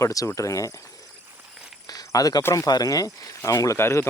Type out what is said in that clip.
அடிச்சு விட்டுருங்க. அதுக்கப்புறம் பாருங்கள், உங்களுக்கு அருகு.